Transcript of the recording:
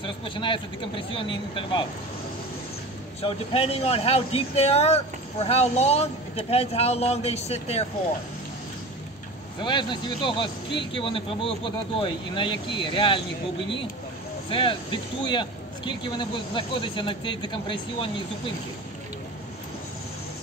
Розпочинається декомпресійний інтервал. So depending on how deep they are, for how long, it depends how long they sit there for. В залежності від того, скільки вони пробули під водою і на якій реальній глибині, це диктує, скільки вони будуть знаходитися на цій декомпресійній зупинці.